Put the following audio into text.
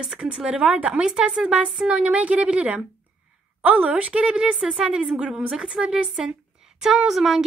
Sıkıntıları vardı ama isterseniz ben sizinle oynamaya gelebilirim. Olur, gelebilirsin. Sen de bizim grubumuza katılabilirsin. Tamam o zaman.